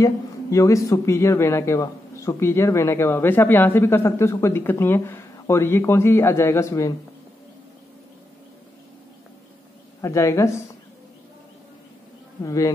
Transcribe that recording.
है, ये होगी superior vena cava, superior vena cava. वैसे आप यहाँ से भी कर सकते हो, उसको कोई दिक्कत नहीं है। और ये कौन सी, azygos vein, azygos vein.